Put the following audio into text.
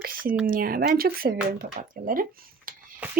Şirin ya. Ben çok seviyorum papatyaları.